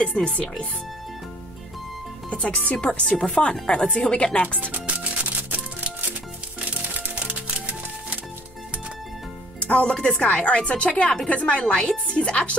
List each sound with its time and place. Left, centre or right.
0.0 s speech: left
2.2 s speech: left
4.7 s music: right
6.6 s music: right
9.6 s speech: left